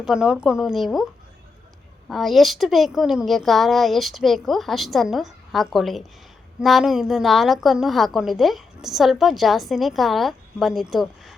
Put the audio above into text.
ಸ್ವಲ್ಪ ನೋಡಿಕೊಂಡು ನೀವು ಎಷ್ಟು ಬೇಕು ನಿಮಗೆ ಖಾರ ಎಷ್ಟು ಬೇಕು ಅಷ್ಟನ್ನು ಹಾಕ್ಕೊಳ್ಳಿ. ನಾನು ಇದು 4 ಹಾಕ್ಕೊಂಡಿದ್ದೆ, ಸ್ವಲ್ಪ ಜಾಸ್ತಿನೇ ಖಾರ ಬಂದಿತ್ತು.